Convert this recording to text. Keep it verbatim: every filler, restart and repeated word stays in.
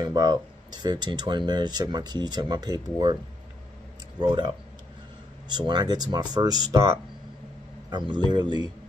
About fifteen, twenty minutes, check my keys, check my paperwork, rolled out. So when I get to my first stop, I'm literally